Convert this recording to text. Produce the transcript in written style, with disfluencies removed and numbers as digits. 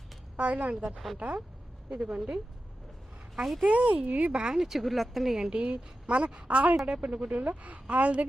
Thailand అనుకుంటా. ఇదిగోండి. అయితే ఇవి బాగానే చిగుర్లు వస్తున్నాయండి. మన తాడేపల్లిగూడెంలో వాళ్ళ దగ్గర.